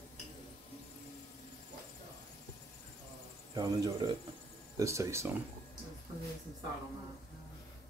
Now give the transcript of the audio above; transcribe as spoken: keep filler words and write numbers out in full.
Y'all enjoy that. Let's taste some. Let's put me some salt on mine.